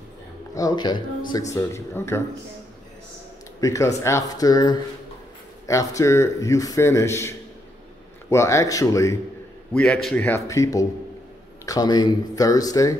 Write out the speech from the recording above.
Oh, okay. 6:30. Okay. Yes. Because after you finish, well, actually, we actually have people coming Thursday.